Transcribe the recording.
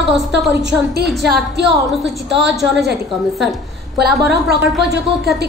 ଗସ୍ତ କରିଛନ୍ତି ଜାତୀୟ ଅନୁସୂଚିତ ଜନଜାତି କମିଶନ। ପୋଲାବରମ ପ୍ରକଳ୍ପ ଯୋଗୁଁ କ୍ଷତି।